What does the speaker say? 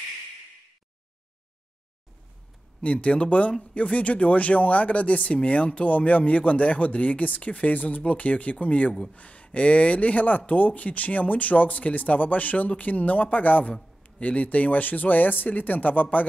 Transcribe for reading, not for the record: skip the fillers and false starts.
Nintendo Ban, e o vídeo de hoje é um agradecimento ao meu amigo André Rodrigues, que fez um desbloqueio aqui comigo. Ele relatou que tinha muitos jogos que ele estava baixando que não apagava. Ele tem o XOS, ele tentava apagar.